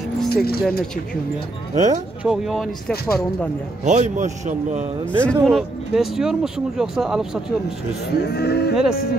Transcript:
İstek üzerine çekiyorum ya. He? Çok yoğun istek var ondan ya. Hay maşallah. Nerede Siz bunu o? besliyor musunuz yoksa alıp satıyor musunuz? Besliyor. Neresi sizin?